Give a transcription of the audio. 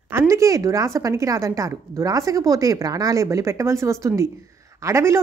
అందుకే దురాశ పనికిరాదంటారు. దురాశకు పోతే ప్రాణాలే బలిపెట్టవలసి వస్తుంది. అడవిలో.